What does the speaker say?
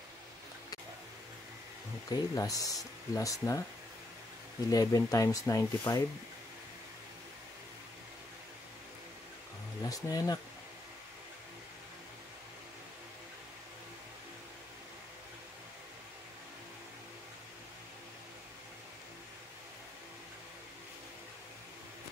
Okay, last na. 11 times 95. Oh, last na yan, nak.